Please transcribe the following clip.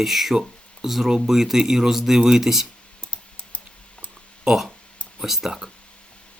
Що зробити і роздивитись. О, ось так.